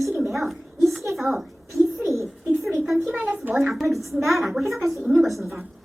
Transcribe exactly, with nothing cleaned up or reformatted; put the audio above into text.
식인데요. 이 식에서 비쓰리, VIX return 티 마이너스 일 앞을 미친다라고 해석할 수 있는 것입니다.